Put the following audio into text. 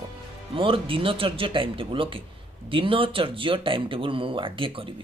ମୋର ଦିନଚର୍ଯ୍ୟ time table. Okay, ଦିନଚର୍ଯ୍ୟ time table ମୁଁ ଆଗେ କରିବି।